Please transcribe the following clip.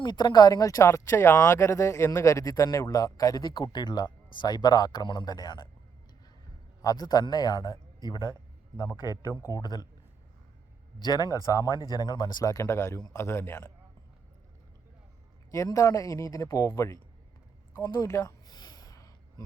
ഇത്തരം കാര്യങ്ങൾ ചർച്ചയാകരുത് എന്ന് കരുതി തന്നെയുള്ള കരുതിക്കുട്ടിയുള്ള സൈബർ ആക്രമണം തന്നെയാണ്. അത് തന്നെയാണ് ഇവിടെ നമുക്ക് ഏറ്റവും കൂടുതൽ ജനങ്ങൾ, സാമാന്യ ജനങ്ങൾ മനസ്സിലാക്കേണ്ട കാര്യവും അത് തന്നെയാണ്. എന്താണ് ഇനി ഇതിന് പോവഴി? ഒന്നുമില്ല.